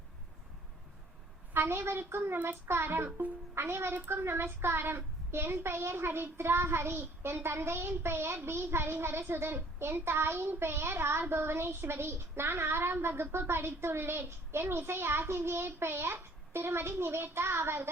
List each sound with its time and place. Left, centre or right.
1.5 s a woman's voice: right
3.1 s speech: right
3.5 s a woman's voice: right